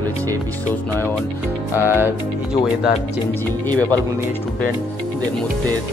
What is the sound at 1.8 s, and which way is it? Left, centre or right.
Music, right.